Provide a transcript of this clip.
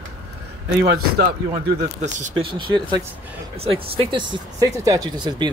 And you want to stop? You want to do the suspicion shit? It's like take the statute that says being.